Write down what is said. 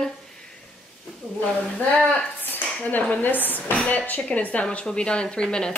Love that. And then when that chicken is done, which will be done in 3 minutes,